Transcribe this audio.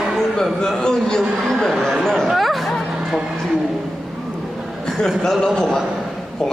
พูดแบบนั้น ก็เฮียพูดแบบนั้นน่ะ ช็อต feel แล้วผมอ่ะผม